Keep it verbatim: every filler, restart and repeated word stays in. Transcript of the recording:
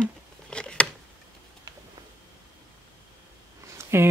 And